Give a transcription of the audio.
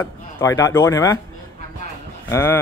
ต่อยโดนเห็นไหม